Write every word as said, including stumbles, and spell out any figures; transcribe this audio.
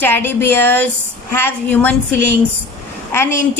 Teddy bears have human feelings and.